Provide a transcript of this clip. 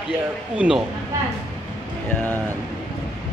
Pier 1. Yan.